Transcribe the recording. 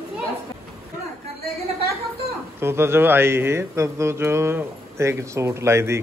कर लेगी ना पैक अब तो। तू तो जब आई ही तो तू जो एक सूट लाई थी।